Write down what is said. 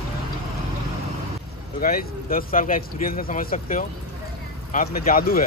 तो गाइस 10 साल का एक्सपीरियंस है, समझ सकते हो, हाथ में जादू है।